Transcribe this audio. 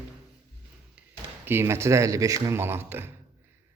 Qiyməti də 55 min manatdır.